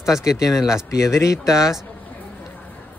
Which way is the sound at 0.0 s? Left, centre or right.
Centre.